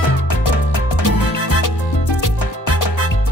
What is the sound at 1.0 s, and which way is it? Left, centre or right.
Music, left.